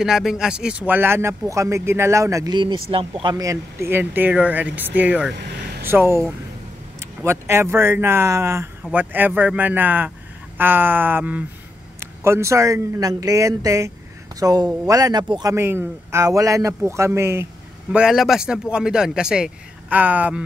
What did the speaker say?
Sinabing as is, wala na po kami ginalaw, naglinis lang po kami interior and exterior. So, whatever man na concern ng kliyente, so wala na po kami, labas na po kami doon kasi.